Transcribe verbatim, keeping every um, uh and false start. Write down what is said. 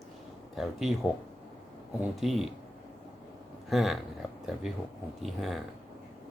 แถวที่หก องค์ที่ ห้านะครับแถวที่หกองค์ที่ห้า